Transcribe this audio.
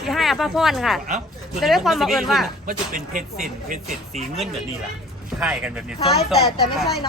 พี่ให้อภาพรค่ะ เอ้า แต่ด้วยความบังเอิญว่า มันจะเป็นเพชรเส้นเพชรเส้นสีเงินแบบนี้ล่ะค่ายกันแบบนี้ ใช่แต่ไม่ใช่นะ